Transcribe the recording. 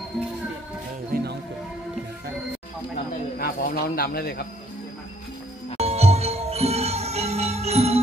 ให้น้องจุด พร้อมน้องดำได้เลยครับ